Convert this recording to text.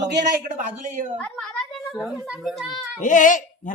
तू घे ना इकडे बाजूला ये. अरे मला दे ना दुसऱ्यांदा. ए, ए.